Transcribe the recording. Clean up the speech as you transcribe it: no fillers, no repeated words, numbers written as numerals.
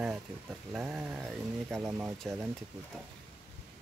Diputar lah. Ini kalau mau jalan diputar.